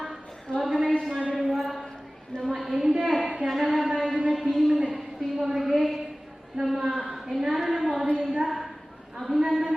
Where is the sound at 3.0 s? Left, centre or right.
Centre.